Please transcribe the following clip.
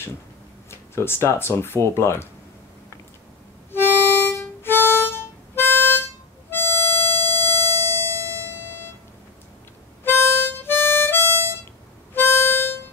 So it starts on 4 blow.